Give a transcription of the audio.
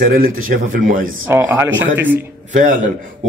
اللي انت شايفها في المعز. علشان تسقي. فعلا.